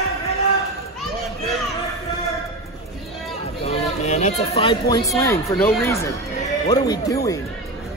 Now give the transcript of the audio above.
Darn it, man. That's a 5-point swing for no reason. What are we doing?